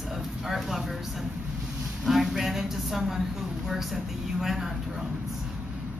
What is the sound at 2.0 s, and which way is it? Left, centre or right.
A man's voice, centre.